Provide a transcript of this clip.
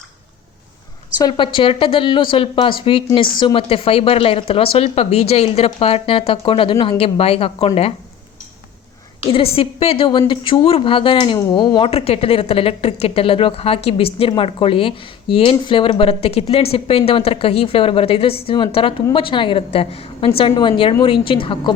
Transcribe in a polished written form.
ಸ್ವಲ್ಪ ಚಿರಟದಲ್ಲೂ ಸ್ವಲ್ಪ ಸ್ವೀಟ್ನೆಸ್ಸು ಮತ್ತು ಫೈಬರ್ ಎಲ್ಲ ಇರುತ್ತಲ್ವ, ಸ್ವಲ್ಪ ಬೀಜ ಇಲ್ದಿರೋ ಪಾರ್ಟ್ನ ತಕ್ಕೊಂಡು ಅದನ್ನು ಹಾಗೆ ಬಾಯಿಗೆ ಹಾಕ್ಕೊಂಡೆ. ಇದರ ಸಿಪ್ಪೆದು ಒಂದು ಚೂರು ಭಾಗನ ನೀವು ವಾಟರ್ ಕೆಟಲ್ ಇರುತ್ತಲ್ಲ, ಎಲೆಕ್ಟ್ರಿಕ್ ಕೆಟಲ್, ಅದ್ರೊಳಗೆ ಹಾಕಿ ಬಿಸಿನೀರು ಮಾಡ್ಕೊಳ್ಳಿ. ಏನು ಫ್ಲೇವರ್ ಬರುತ್ತೆ! ಕಿತ್ಳೆಹಣ್ಣು ಸಿಪ್ಪೆಯಿಂದ ಒಂಥರ ಕಹಿ ಫ್ಲೇವರ್ ಬರುತ್ತೆ, ಇದ್ರ ಒಂಥರ ತುಂಬ ಚೆನ್ನಾಗಿರುತ್ತೆ. ಒಂದು ಸಣ್ಣ ಒಂದು 2-3 ಇಂಚಿಂದ ಹಾಕ್ಕೋಬೇಕು.